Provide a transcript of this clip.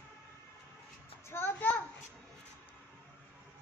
ڇو ته.